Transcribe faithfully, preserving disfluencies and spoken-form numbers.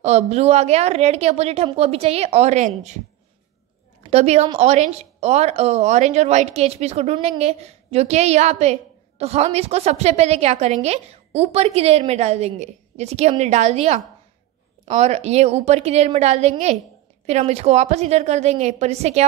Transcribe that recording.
Blue आ गया और red के अपोजिट हमको अभी चाहिए ऑरेंज। तो अभी हम ऑरेंज और ऑरेंज और वाइट के एच पीस को ढूंढेंगे जो कि है यहाँ पे। तो हम इसको सबसे पहले क्या करेंगे, ऊपर की लेयर में डाल देंगे। जैसे कि हमने डाल दिया और ये ऊपर की लेयर में डाल देंगे, फिर हम इसको वापस इधर कर देंगे। पर इससे क्या